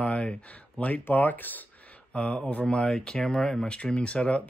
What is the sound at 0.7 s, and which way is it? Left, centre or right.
Speech, left.